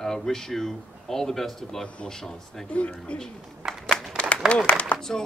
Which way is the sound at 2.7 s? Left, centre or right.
Left.